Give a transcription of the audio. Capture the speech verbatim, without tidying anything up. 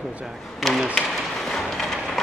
Zach. In this.